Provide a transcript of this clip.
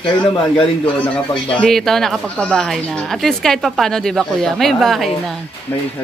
Kayo naman, galing doon, nakapagbahay. Dito, nakapagpabahay na. At least kahit papano, di ba kuya? May bahay na. May.